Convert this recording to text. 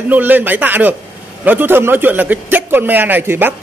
Lên máy tạ được. Đó, chú Thơm nói chuyện là cái chất con me này thì bác.